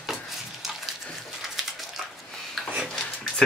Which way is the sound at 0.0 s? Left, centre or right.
Centre.